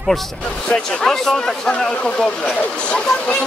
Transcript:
Polsce. Słuchajcie, to są tak zwane alkogogle. To są